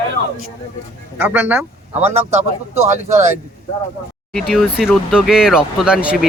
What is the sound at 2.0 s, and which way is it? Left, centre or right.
A man's voice, right.